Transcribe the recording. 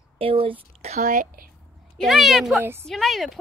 It was cut. You're not even.